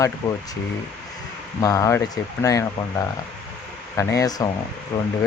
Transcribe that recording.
వచ్చి మా ఆవిడ చెప్పినా వినకుండా కనీసం 2000.